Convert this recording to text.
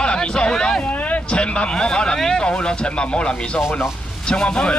我来米素粉哦，千万唔好搞来米素粉哦，千万唔好来米素粉哦，千万不可以。